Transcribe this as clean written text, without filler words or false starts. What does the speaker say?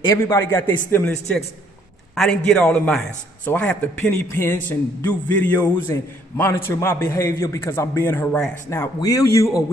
Everybody got their stimulus checks. I didn't get all of mine. So I have to penny pinch and do videos and monitor my behavior because I'm being harassed. Now, will you or